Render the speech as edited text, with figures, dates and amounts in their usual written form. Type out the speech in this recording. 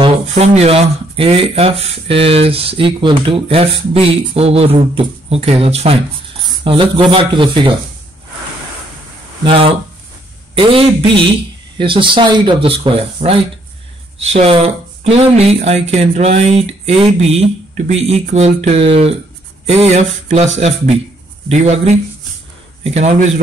So from here, AF is equal to FB over root 2. Okay, that's fine. Now let's go back to the figure. Now AB is a side of the square, right? So clearly I can write AB to be equal to AF plus FB. Do you agree? I can always